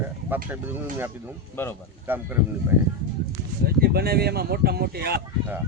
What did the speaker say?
બાપ સાહેબ બધું હું એમને આપી દઉં. બરોબર. કામ કરે એમની પાસે. એટલી બનાવી એમાં મોટા મોટી. હા. હા.